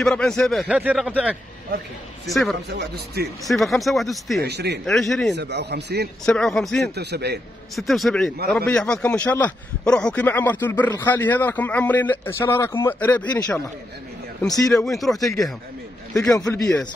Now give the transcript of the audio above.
بربع نسابات. هات لي الرقم تاعك. 0 561 0561 20 20 57 57 76 76. ربي يحفظكم ان شاء الله. روحوا كما عمرتوا البر الخالي هذا راكم معمرين ان شاء الله، راكم رابحين ان شاء الله. مسيله وين تروح تلقاهم، تلقاهم في البياس.